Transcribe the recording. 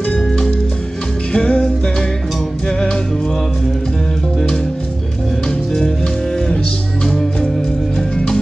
Que tengo miedo a perderte, perderte después.